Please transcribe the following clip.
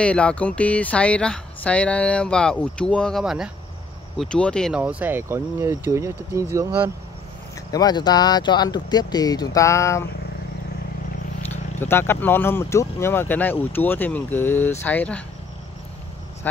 Đây là công ty xay ra và ủ chua các bạn nhé. Ủ chua thì nó sẽ có chứa nhiều chất dinh dưỡng hơn. Nếu mà chúng ta cho ăn trực tiếp thì chúng ta cắt non hơn một chút, nhưng mà cái này ủ chua thì mình cứ xay ra.